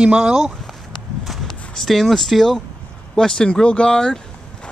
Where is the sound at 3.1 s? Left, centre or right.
Centre.